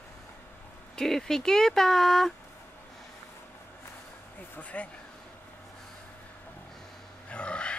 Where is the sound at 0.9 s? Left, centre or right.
Centre.